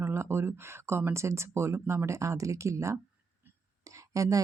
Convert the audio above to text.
ഒരു common sense പോലും നമ്മുടെ ആദിലയ്ക്കില്ല. എന്തായാലും.